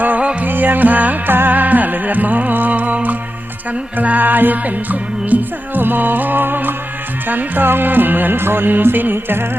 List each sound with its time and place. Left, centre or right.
0.0 s music: right